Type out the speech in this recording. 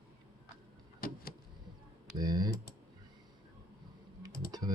네. 인터넷.